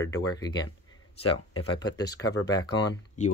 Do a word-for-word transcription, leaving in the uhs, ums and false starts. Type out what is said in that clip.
To work again. So if I put this cover back on, you